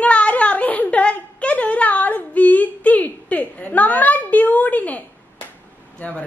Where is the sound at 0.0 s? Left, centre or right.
Centre.